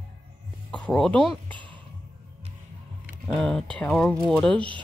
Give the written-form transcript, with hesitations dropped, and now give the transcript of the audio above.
Crawdaunt. Tower of Waters.